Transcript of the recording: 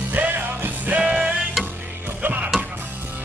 Yeah, to stay. There you go. Come on up here, Mama.